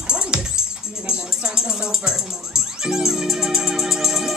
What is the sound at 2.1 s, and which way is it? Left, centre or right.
Music, centre.